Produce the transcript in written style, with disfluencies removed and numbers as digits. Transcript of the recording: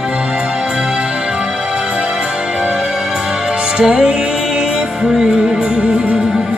Stay free.